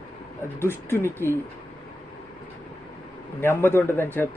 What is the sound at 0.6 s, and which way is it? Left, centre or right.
Speech, centre.